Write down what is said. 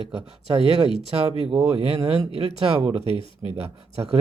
자, 얘가 2차합이고 얘는 1차합으로 되어 있습니다. 자,